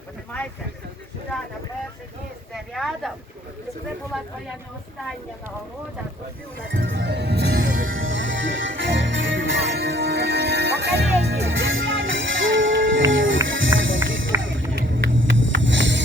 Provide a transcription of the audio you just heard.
Піднімайся сюди на перше місце рядом. Щоб це була твоя не остання нагорода, то ти у нас покоління.